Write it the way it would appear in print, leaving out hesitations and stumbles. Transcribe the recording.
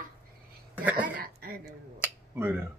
The other animal. Look at that.